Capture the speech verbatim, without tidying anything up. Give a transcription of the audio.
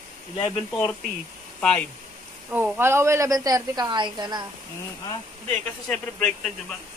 eleven forty-five. Oh, kala ko eleven thirty kakain ka na. Mm, ah, hindi, kasi syempre break time, di ba?